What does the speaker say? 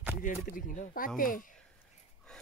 இது எடுத்துட்டீங்களா? பாத்து.